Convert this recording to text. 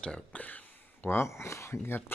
Stoke. Well, you had